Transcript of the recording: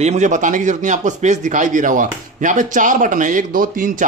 ये मुझे बताने की जरूरत नहीं, आपको स्पेस दिखाई दे रहा होगा। यहाँ पे 4 बटन है, 1 2 3 4।